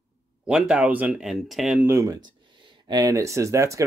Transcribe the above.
1010 lumens. And it says that's going